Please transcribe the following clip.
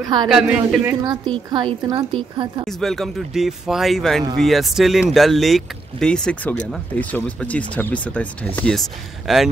खा रहे थे और इतना तीखा, इतना तीखा था। Welcome to day 5 and we are still in Dal Lake. Day 6 हो गया ना, 23, 24, 25, 26, 27, 28, yes. And